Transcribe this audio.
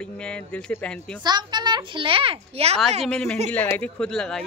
मैं दिल से पहनती हूँ। सब कलर खिले। आज ये मैंने मेहंदी लगाई थी, खुद लगाई।